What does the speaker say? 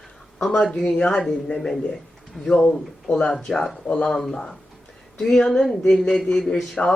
Ama dünya dinlemeli yol olacak olanla. Dünyanın dinlediği bir şah.